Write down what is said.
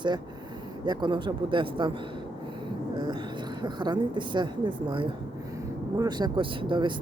Це як воно вже буде там хранитися, не знаю. Може ж якось довести.